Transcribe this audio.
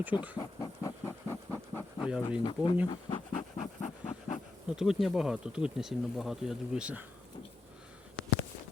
Бо я вже і не пам'ятаю. Ну, трутня багато, трутня сильно багато, я дивлюся.